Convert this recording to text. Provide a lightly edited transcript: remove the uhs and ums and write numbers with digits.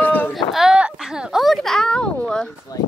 Oh, look at the owl.